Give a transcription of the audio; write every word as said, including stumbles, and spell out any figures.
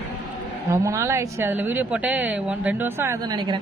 ரொம்ப நாள் ஆயிடுச்சு. அதில் வீடியோ போட்டே ஒன் ரெண்டு வருஷம் ஆகுதுன்னு நினைக்கிறேன்.